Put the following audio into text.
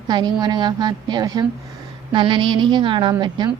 കരിങ്കുരങ്ങൊക്കെ അത്യാവശ്യം നല്ല രീതിക്ക് കാണാൻ പറ്റും.